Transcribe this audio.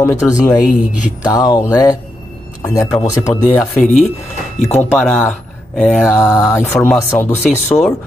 Termômetrozinho aí digital, né, para você poder aferir e comparar a informação do sensor.